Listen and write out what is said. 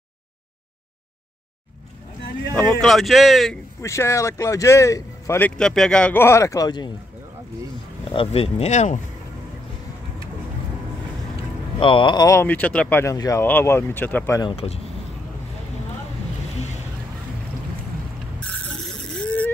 Vamos, Claudinho! Puxa ela, Claudinho! Falei que tu ia pegar agora, Claudinho. Ela veio mesmo? Ó, ó o Almir te atrapalhando já, ó o Almir te atrapalhando, Claudinho.